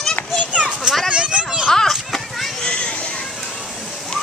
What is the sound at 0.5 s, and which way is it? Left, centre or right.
Children playing, right.